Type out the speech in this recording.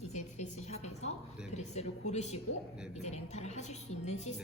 이제 드레스 샵에서 네네. 드레스를 고르시고 네네. 이제 렌탈을 하실 수 있는 시스템.